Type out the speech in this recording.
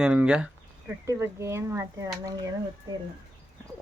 ನಿಮಗೆ? ರೊಟ್ಟಿ ಬಗ್ಗೆ ಏನು ಮಾತಾಡ, ನಂಗೆ ಏನೂ ಗೊತ್ತೇ ಇಲ್ಲ.